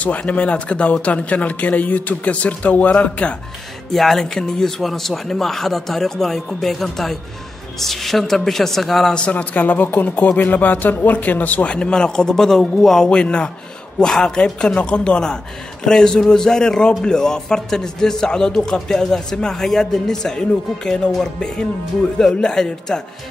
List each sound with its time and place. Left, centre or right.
0.0 s a man's voice: left
3.9 s a man's voice: centre
9.3 s a man's voice: left; by 22.9 s centre